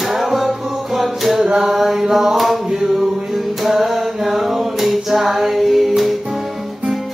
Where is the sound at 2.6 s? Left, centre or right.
Centre.